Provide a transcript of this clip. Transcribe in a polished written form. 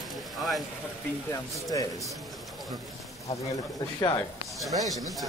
I have been downstairs having a look at the show. It's amazing, isn't it?